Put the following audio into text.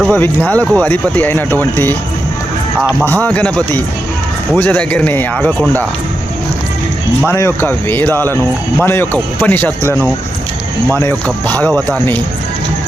సర్వ విఘ్నాలకు అధిపతి అయినటువంటి ఆ మహాగణపతి పూజ దగ్గరనే ఆగకుండా మన యొక్క వేదాలను, మన యొక్క ఉపనిషత్తులను, మన యొక్క భాగవతాన్ని.